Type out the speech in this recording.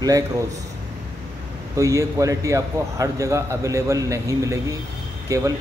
Black रोज़। तो ये quality आपको हर जगह अवेलेबल नहीं मिलेगी, केवल।